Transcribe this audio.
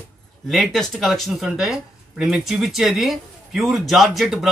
Latest collections ఉంటాయి. ఇప్పుడు మీకు చూపించేది ప్యూర్ జార్జెట్.